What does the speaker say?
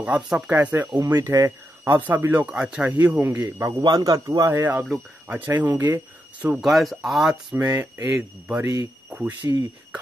आप सब कैसे? उम्मीद है आप सभी लोग अच्छा ही होंगे। भगवान का दुआ है आप लोग अच्छा ही होंगे। सो गाइस, आज मैं एक बड़ी खुशी।